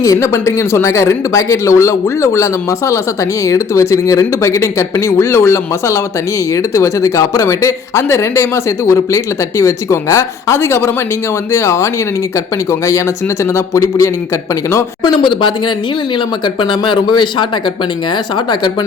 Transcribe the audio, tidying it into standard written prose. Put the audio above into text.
நீங்க என்ன பண்றீங்கன்னு சொன்னாக்கா ரெண்டு பாக்கெட்ல உள்ள உள்ள உள்ள அந்த மசாலாஸை தனியாக எடுத்து வச்சிருங்க. ரெண்டு பாக்கெட்டையும் கட் பண்ணி உள்ள உள்ள மசாலாவை தனியாக எடுத்து வச்சதுக்கு அப்புறமேட்டு அந்த ரெண்டையுமா சேர்த்து ஒரு பிளேட்ல தட்டி வச்சுக்கோங்க. அதுக்கப்புறமா நீங்க வந்து ஆனியனை நீங்க கட் பண்ணிக்கோங்க. ஏன்னா சின்ன சின்னதாக பொடி பொடியாக நீங்க கட் பண்ணிக்கணும். கட் பண்ணும்போது பாத்தீங்கன்னா நீள நீளமாக கட் பண்ணாம ரொம்பவே ஷார்ட்டாக கட் பண்ணிங்க. ஷார்ட்டாக கட் பண்ணி.